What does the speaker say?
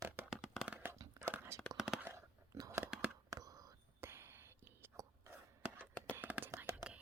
49 노부테이고. 근데 제가 이렇게.